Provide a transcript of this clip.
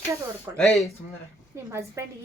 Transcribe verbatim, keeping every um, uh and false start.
ನೋಡ್ಕೊಳ್ಳಿ. ಏಯ್, ಸುಮ್ಮನೆ. ನಿಮ್ಮ ಹಸ್ಬೆಂಡ್.